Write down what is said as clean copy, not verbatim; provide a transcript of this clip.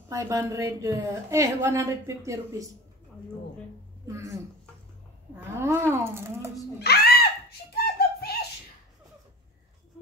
500, 150 rupees. Ah. She got the fish!